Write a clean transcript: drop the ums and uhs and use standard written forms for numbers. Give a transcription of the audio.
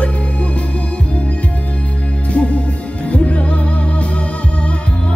웃고 돌아.